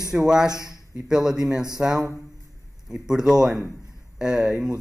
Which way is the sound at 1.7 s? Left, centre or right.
Centre.